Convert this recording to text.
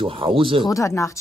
Zu Hause? Kurt hat Nacht.